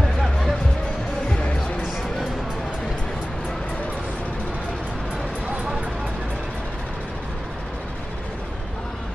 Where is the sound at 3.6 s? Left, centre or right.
Left.